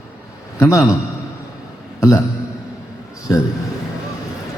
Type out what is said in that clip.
കണ്ടാണോ? അല്ല, ശരി.